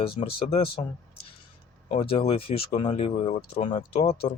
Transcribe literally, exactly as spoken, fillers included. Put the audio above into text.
З Мерседесом. Одягли фішку на лівий електронний актуатор.